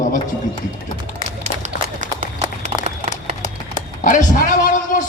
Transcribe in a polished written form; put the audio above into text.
আবার চুকির কিপটা। আরে সারা ভারতবর্ষ।